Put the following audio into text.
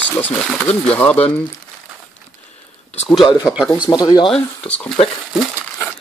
Das lassen wir erstmal drin. Wir haben das gute alte Verpackungsmaterial. Das kommt weg.